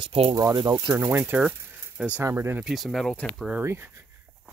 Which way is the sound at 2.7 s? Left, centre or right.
Centre.